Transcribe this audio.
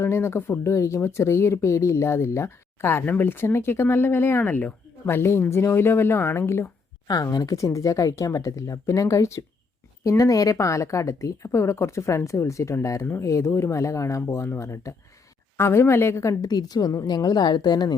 നിന്നൊക്കെ ഫുഡ് കഴിക്കുമ്പോൾ ചെറിയൊരു പേടി ഇല്ലാതില്ല. കാരണം വെളിച്ചെണ്ണയ്ക്കൊക്കെ നല്ല വിലയാണല്ലോ. വല്ല എഞ്ചിൻ ഓയിലോ വല്ലോ ആണെങ്കിലോ. അങ്ങനെയൊക്കെ ചിന്തിച്ചാൽ കഴിക്കാൻ പറ്റത്തില്ല. പിന്നെ ഞാൻ കഴിച്ചു. പിന്നെ നേരെ പാലക്കാടെത്തി. അപ്പോൾ ഇവിടെ കുറച്ച് ഫ്രണ്ട്സ് വിളിച്ചിട്ടുണ്ടായിരുന്നു, ഏതോ ഒരു മല കാണാൻ പോകാമെന്ന് പറഞ്ഞിട്ട്. അവർ മലയൊക്കെ കണ്ടിട്ട് തിരിച്ചു വന്നു. ഞങ്ങൾ താഴത്ത് തന്നെ നിന്നു.